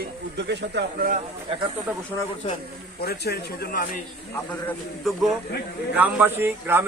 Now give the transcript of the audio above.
উদ্যোগের সাথে আপনারা একাত্মতা ঘোষণা করেছেন, সেজন্য আমি আপনাদের কাছে কৃতজ্ঞ। গ্রামবাসী, গ্রামে।